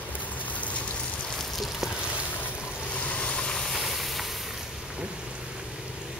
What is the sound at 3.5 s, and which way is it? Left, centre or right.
Vehicle, centre.